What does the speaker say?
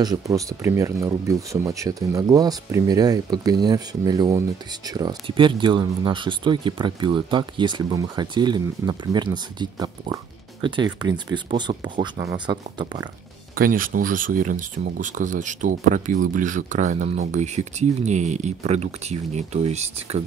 Я же просто примерно рубил все мачете на глаз, примеряя и подгоняя все миллионы тысяч раз. Теперь делаем в нашей стойке пропилы так, если бы мы хотели, например, насадить топор. Хотя и в принципе способ похож на насадку топора. Конечно, уже с уверенностью могу сказать, что пропилы ближе к краю намного эффективнее и продуктивнее, то есть как